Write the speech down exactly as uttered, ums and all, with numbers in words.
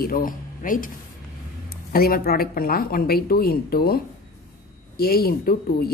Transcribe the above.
Zero, right? அதே மாதிரி product பண்ணலாம். One by two into a into two.